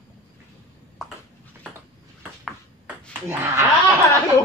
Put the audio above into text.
Ya.